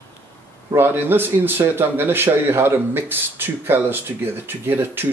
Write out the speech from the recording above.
Right, in this insert I'm going to show you how to mix two colors together to get a two